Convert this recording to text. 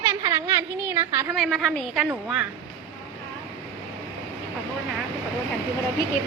เป็นพนักงานที่นี่นะคะทำไมมาทำอย่างนี้กับหนูอ่ะ พี่ขอโทษนะพี่ขอโทษแทนพี่เขาด้วยพี่กิฟ